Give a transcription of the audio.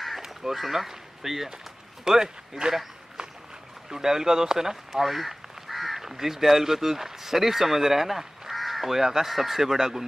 और सुना? सही है। ओए इधर आ, तू डेविल का दोस्त है ना? हाँ भाई। जिस डेविल को तू शरीफ समझ रहा है ना, वो यहाँ का सबसे बड़ा गुंडा।